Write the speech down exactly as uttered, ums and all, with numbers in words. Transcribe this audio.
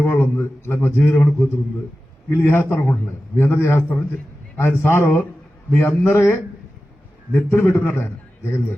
వాళ్ళు ఉంది, ఇలా మా జీవితం కూతురు ఉంది, వీళ్ళు చేస్తారు అనుకుంటున్నారు, మీ అందరు చేస్తారని ఆయన సారు మీ అందరి నెత్తిన పెట్టుకున్నాడు ఆయన జగన్ గారు.